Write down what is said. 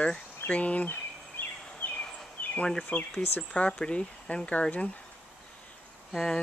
Green, wonderful piece of property and garden. And